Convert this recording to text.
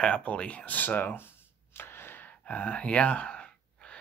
Happily. So, yeah.